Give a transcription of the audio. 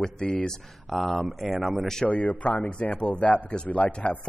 With these, and I'm going to show you a prime example of that because we like to have